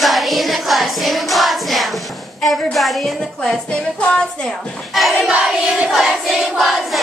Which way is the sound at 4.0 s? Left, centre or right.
Centre.